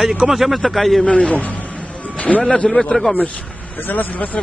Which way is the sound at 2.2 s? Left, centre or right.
Left.